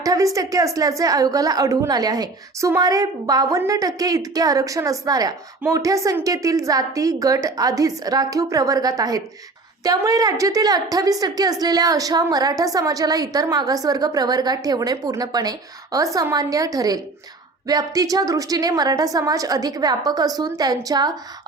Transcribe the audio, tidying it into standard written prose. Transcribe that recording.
28% असल्याचे आयोगाला आढळून आले आहे. सुमारे 52% इतके आरक्षण असणाऱ्या मोठ्या संख्येतील जाती गट आधीच राखीव प्रवर्गात आहेत. त्यामुळे राज्यातील 28% असलेल्या अशा मराठा समाजाला इतर मागासवर्ग प्रवर्गात ठेवणे पूर्णपणे असामान्य ठरेल. व्याप्तीच्या दृष्टीने मराठा समाज अधिक व्यापक असून त्यांच्या